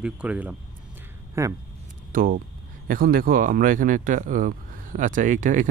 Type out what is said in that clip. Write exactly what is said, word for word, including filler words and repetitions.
বিয়োগ করে দিলাম। হ্যাঁ, তো এখন দেখো আমরা এখানে একটা, আচ্ছা, এইটা এখানে।